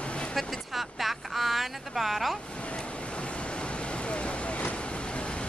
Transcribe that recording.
Put the top back on the bottle.